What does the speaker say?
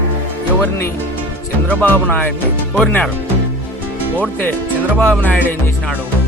ఎవరిని? చంద్రబాబు నాయుడిని కోరినారు. కోరితే చంద్రబాబు నాయుడు ఏం చేసినాడు?